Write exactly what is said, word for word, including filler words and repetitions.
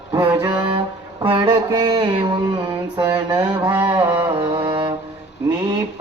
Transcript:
ध्वज फडके उंच नभा मी.